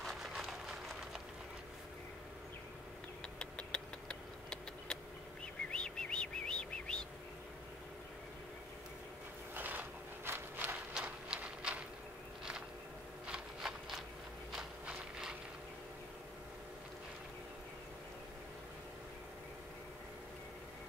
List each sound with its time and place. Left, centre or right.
0.0 s a sound: centre
3.3 s rodents: centre
5.4 s chirp: centre
9.5 s walk: right
10.9 s horse: centre
13.3 s a sound: centre
14.5 s mechanisms: centre